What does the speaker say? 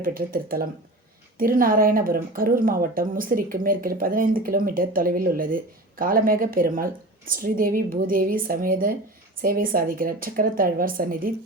பெற்ற திருத்தலம். திருநாராயணபுரம் கரூர் மாவட்டம் முசிறிக்கு மேற்கில் 15 கிலோமீட்டர் தொலைவில் உள்ளது. காளமேக பெருமாள் ஸ்ரீதேவி பூதேவி சமேத சேவை சாதிக்கிறார். சக்கரத்தாழ்வார் சந்நிதி.